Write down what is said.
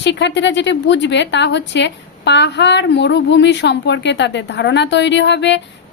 শিক্ষার্থীরা যেটি বুঝবে তা হচ্ছে পাহাড় মরুভূমি সম্পর্কে তাদের ধারণা তৈরি হবে।